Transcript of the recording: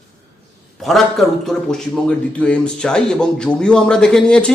ফারাক্কার উত্তরে পশ্চিমবঙ্গের দ্বিতীয় এইমস চাই এবং জমিও আমরা দেখে নিয়েছি।